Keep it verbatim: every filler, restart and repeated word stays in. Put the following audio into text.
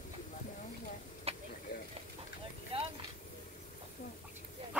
No, what? Not yet. What?